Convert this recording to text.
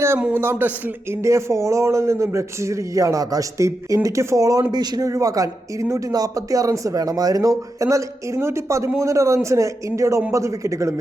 മൂന്നാം ടെസ്റ്റിൽ ഇന്ത്യയെ ഫോളോ ഓണിൽ നിന്നും രക്ഷിച്ചിരിക്കുകയാണ് ആകാശ് ദീപ്. ഇന്ത്യക്ക് ഫോളോ ഓൺ ഭീഷണി ഒഴിവാക്കാൻ 246 റൺസ് വേണമായിരുന്നു. എന്നാൽ 213 റൺസിന് ഇന്ത്യയുടെ 9 വിക്കറ്റുകളും.